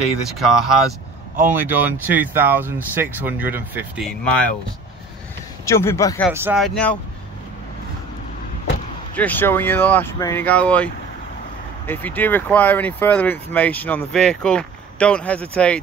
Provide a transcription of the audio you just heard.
This car has only done 2,615 miles. Jumping back outside now, just showing you the last remaining alloy. If you do require any further information on the vehicle, don't hesitate.